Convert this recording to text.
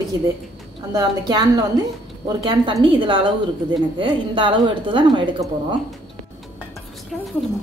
இது அந்த அந்த கேனில் வந்து ஒரு கேன் தண்ணி இதில் அளவு இருக்குது எனக்கு. இந்த அளவு எடுத்து தான் நம்ம எடுக்க போகிறோம்.